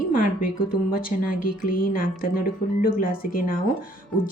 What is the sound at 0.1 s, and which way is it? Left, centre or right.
Speech, left.